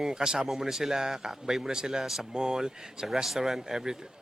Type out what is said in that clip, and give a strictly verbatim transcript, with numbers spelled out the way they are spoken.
Kasama mo na sila, kaakbay mo na sila sa mall, sa restaurant, everything.